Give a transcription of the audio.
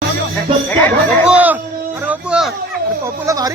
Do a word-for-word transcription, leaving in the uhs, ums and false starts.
पप्पू, अरे पप्पू, अरे पप्पूला भारी.